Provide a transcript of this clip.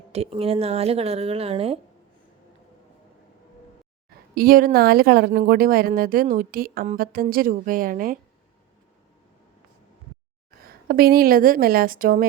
ഇങ്ങനെ 4 കളറുകളാണ്. ഈ ഒരു 4 കളറിനും കൂടി വരുന്നത് 155 രൂപയാണ്. അപ്പോൾ ഇനിയുള്ളത് മെലാസ്റ്റോമ.